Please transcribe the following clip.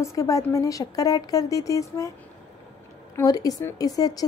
उसके बाद मैंने शक्कर ऐड कर दी थी इसमें और इसे अच्छे।